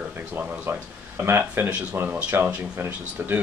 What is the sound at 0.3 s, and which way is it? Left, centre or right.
Speech, right.